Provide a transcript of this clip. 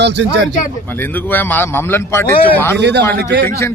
Incharge. మళ్ళీ ఎందుకు పోయా? మమ్మల్ని పాటించు, మా రూల్ పాటించు, టెన్షన్.